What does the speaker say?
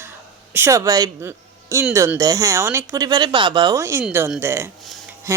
সবাই ইন্ধন দেয়। হ্যাঁ, অনেক পরিবারে বাবাও ইন্ধন দেয়। হ্যাঁ।